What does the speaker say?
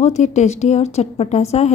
बहुत ही टेस्टी और चटपटा सा है।